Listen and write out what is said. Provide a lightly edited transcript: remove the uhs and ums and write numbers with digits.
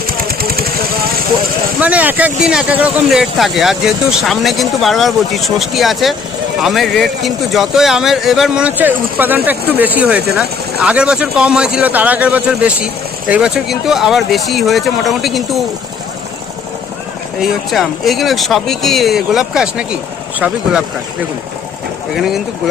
মানে এক এক দিন এক এক রকম রেট থাকে। আর যেহেতু সামনে কিন্তু বারবার বলছি ষষ্ঠী আছে, আমের রেট কিন্তু যতই আমের এবার মনে হচ্ছে উৎপাদনটা একটু বেশি হয়েছে না, আগের বছর কম হয়েছিল, তার আগের বছর বেশি, এই বছর কিন্তু আবার বেশি হয়েছে মোটামুটি। কিন্তু এই হচ্ছে আম। এইগুলো সবই কি গোলাপ খাস নাকি? সবই গোলাপ খাস। দেখুন এখানে কিন্তু।